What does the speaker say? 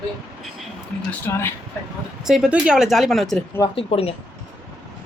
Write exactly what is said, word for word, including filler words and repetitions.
கஷ்டம் வரேன். சரி, இப்போ தூக்கி அவளை ஜாலி பண்ண வச்சிரு. வா, தூக்கி போடுங்க.